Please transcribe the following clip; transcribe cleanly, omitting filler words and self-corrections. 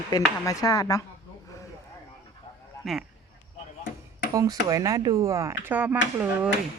เป็นธรรมชาติเนาะ เนี่ย คงสวยน่าดูอ่ะ ชอบมากเลย